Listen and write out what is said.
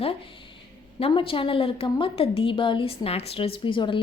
நம்ம சேனலில் இருக்க மற்ற தீபாவளி ஸ்நாக்ஸ் ரெசிபிஸோட.